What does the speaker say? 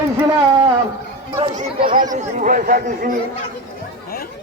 ছিলাম, টাকা দিছি, পয়সা দিছি।